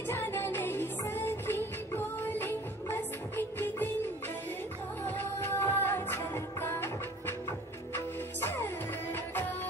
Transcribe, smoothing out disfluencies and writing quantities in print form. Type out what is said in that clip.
जाना नहीं सखी बोले बस एक दिन कल का छलका छलका।